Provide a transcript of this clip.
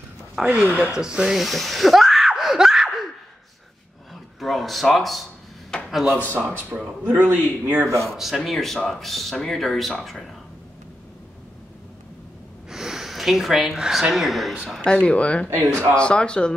I didn't get to say anything. Oh, bro, socks? I love socks, bro. Literally, Mirabelle, send me your socks. Send me your dirty socks right now. King Crane, send me your dirty socks. Anyway. Anyways, socks are the